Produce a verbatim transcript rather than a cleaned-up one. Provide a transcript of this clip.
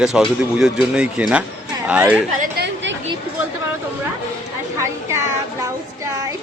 এটা সরস্বতী পুজোর জন্যই কেনা। আর Valentine's day gift বলতে পারো তোমরা। আর শাড়িটা, ব্লাউজটা।